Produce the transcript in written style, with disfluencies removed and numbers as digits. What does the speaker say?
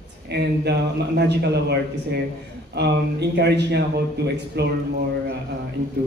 And magical award kasi encourage niya ako to explore more into